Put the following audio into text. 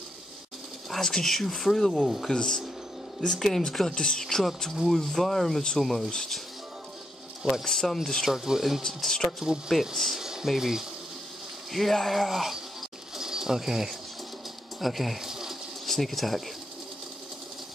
I just can shoot through the wall, because this game's got destructible environments almost. Like some destructible bits, maybe. Yeah! Okay. Okay. Sneak attack.